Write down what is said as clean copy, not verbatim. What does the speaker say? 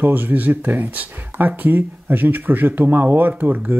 Aos visitantes. Aqui a gente projetou uma horta orgânica.